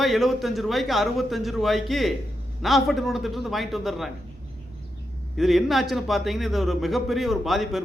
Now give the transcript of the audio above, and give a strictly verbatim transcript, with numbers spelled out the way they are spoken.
எழுபத்தஞ்சு ரூபாய்க்கு அறுபத்தஞ்சு ரூபாய்க்கு நாஃபெட் நிறுவனத்திலிருந்து வாங்கிட்டு வந்துடுறாங்க. இதில் என்ன ஆச்சுன்னு பார்த்தீங்கன்னா, இது ஒரு மிகப்பெரிய ஒரு பாதிப்பு.